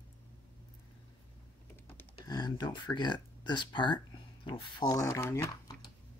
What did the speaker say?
And don't forget this part, it'll fall out on you.